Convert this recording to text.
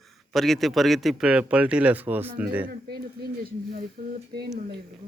పరిగెత్తి పరిగెత్తి పల్టీలు వేసుకో వస్తుంది. పెయిన్ క్లీన్ చేసి అది ఫుల్ పెయిన్ ఉన్నాయి ఇప్పుడు.